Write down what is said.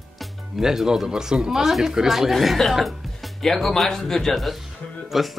Nežinau, dabar sunku pasakyt, kuris laimėjo. Jeigu mažas biudžetas.